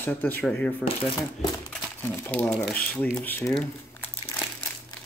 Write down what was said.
Set this right here for a second. I'm going to pull out our sleeves here.